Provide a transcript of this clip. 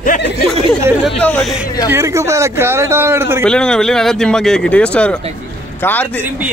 இருக்கு பாரு, கரெக்டாக எடுத்துருக்கு. வெளியே நிறைய திம்பா கேக்கு டேஸ்டா இருக்கும். கார்த்தி.